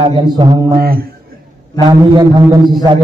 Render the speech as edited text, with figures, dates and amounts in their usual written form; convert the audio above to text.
Nagen suhangma, nanigen thangben sisage.